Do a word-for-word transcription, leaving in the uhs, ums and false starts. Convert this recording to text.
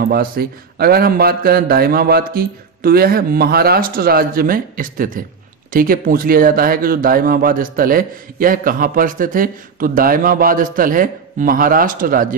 दायमाबाद से। अगर हम बात करें दायमाबाद की तो यह महाराष्ट्र राज्य में स्थित है। ठीक है, पूछ लिया जाता है कि जो दायमाबाद स्थल है यह कहाँ पर स्थित है, तो दायमाबाद स्थल है महाराष्ट्र राज्य।